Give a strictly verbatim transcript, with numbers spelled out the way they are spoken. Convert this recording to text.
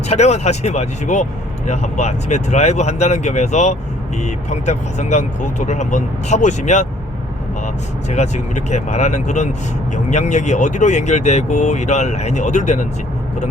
촬영은 하지 마시고 그냥 한번 아침에 드라이브 한다는 겸해서 이 평택 화성간 고속도로를 한번 타보시면 아마 제가 지금 이렇게 말하는 그런 영향력이 어디로 연결되고 이러한 라인이 어디로 되는지 그런.